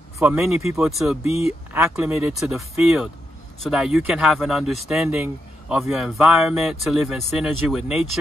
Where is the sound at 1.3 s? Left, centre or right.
Left.